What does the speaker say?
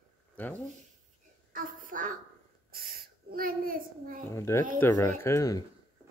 That one? A fox. One is my Oh, that's the raccoon.